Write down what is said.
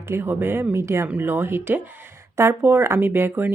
হবে মিডিয়াম লো হিটে। তারপর আমি বের করে।